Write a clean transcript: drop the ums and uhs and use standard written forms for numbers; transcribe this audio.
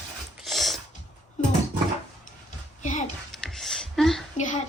No. Your head. Your head.